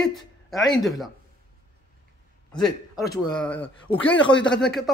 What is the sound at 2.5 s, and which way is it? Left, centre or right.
A man's voice, centre.